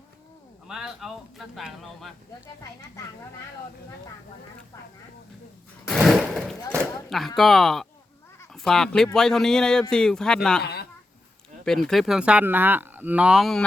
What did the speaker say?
เอามาเอาหน้าต่างเรามา เดี๋ยวจะใส่หน้าต่างแล้วนะ รอดูหน้าต่างก่อนนะน้องฝ่ายนะ เดี๋ยว อ่ะก็ ฝากคลิปไว้เท่านี้นะ FC ทุกท่านนะ เป็นคลิปสั้นๆนะฮะ น้อง